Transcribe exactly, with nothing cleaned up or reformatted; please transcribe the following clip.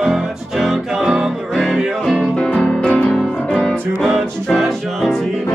Much junk on the radio, too much trash on T V.